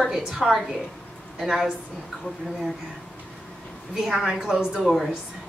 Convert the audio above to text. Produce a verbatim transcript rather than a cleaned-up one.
Work at Target, and I was in corporate America, behind closed doors.